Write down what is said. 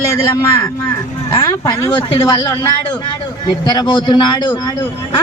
లేదులమ్మా, పని ఒత్తిడి వల్ల ఉన్నాడు, నిద్రపోతున్నాడు.